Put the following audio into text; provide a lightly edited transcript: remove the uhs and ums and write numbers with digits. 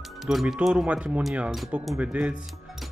Dormitorul matrimonial, după cum vedeți,